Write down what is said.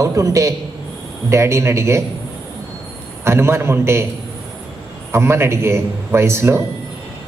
Doubt ఉంటే డాడీని అడిగే, అనుమానం ఉంటే అమ్మని అడిగే వయసులో.